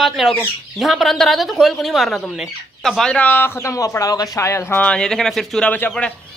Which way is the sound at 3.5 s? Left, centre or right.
Left.